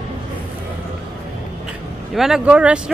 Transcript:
You wanna go restroom?